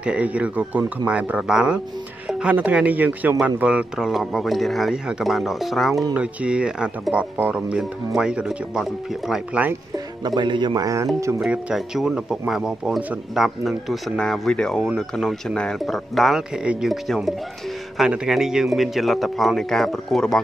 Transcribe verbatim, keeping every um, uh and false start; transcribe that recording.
K H ឬក៏គុនខ្មែរប្រដាល់។ ហើយនៅថ្ងៃនេះយើងខ្ញុំបានវិលត្រឡប់មកវិញទៀតហើយ ហើយក៏បានដកស្រង់នៅជាអត្ថបទព័ត៌មានថ្មី ក៏ដូចជាបទវិភាគប្លែកៗ ដើម្បីលើកយកមកអានជម្រាបចែកជូនដល់ពុកម៉ែបងប្អូនស្ដាប់និងទស្សនាវីដេអូនៅក្នុង Channel ប្រដាល់ K H យើងខ្ញុំ។ ហើយនៅថ្ងៃនេះយើងមានជាលទ្ធផលនៃការប្រកួតរបស់